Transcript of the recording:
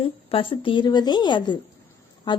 பசு தீருவதே அது.